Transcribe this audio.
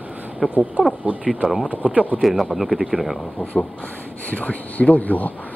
で、こっからこっち行ったら、またこっちはこっちでなんか抜けていけるんやな。そうそう。広い、広いよ。